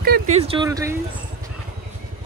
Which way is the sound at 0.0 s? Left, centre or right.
Right.